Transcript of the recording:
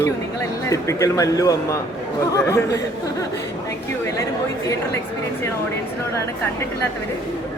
നിങ്ങളെല്ലാവരും ടിപ്പിക്കൽ മല്ലു അമ്മ പോലത്തെ. Thank you. എല്ലാവരും പോയി തിയേറ്ററിൽ എക്സ്പീരിയൻസ് ചെയ്യണം. ഓഡിയൻസിനോടാണ്, കണ്ടിട്ടില്ലാത്തവർ.